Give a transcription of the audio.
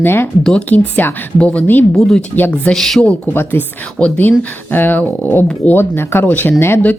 Не до кінця, бо вони будуть як защолкуватись один об одне. Коротше, не до